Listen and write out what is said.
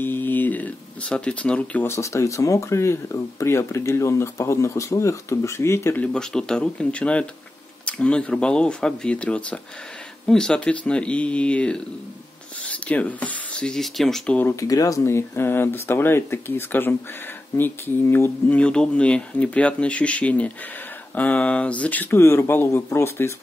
И, соответственно, руки у вас остаются мокрые при определенных погодных условиях, то бишь ветер, либо что-то, руки начинают у многих рыболовов обветриваться. Ну и, соответственно, и в связи с тем, что руки грязные, доставляет такие, скажем, некие неудобные, неприятные ощущения. Зачастую рыболовы просто используют.